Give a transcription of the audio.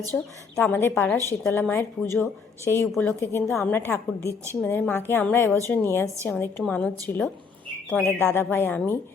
তো আমাদের পাড়ার শীতলা মায়ের পুজো, সেই উপলক্ষে কিন্তু আমরা ঠাকুর দিচ্ছি, মানে মাকে আমরা এবছর নিয়ে আসছি। আমাদের একটু মানত ছিল, তোমাদের দাদা ভাই আমি।